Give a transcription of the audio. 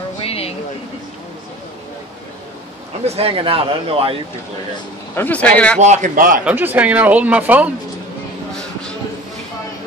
We're waiting. I'm just hanging out. I don't know why you people are here. I'm just hanging out. Walking by. I'm just hanging out holding my phone.